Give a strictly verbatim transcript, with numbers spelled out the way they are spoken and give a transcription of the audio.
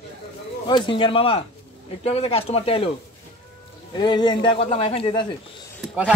ওই সিঙ্গার মামা, একটু আগে কাস্টমারটা এলো, এই এন্ডা করলাম, এখন যেতেছে। কথা।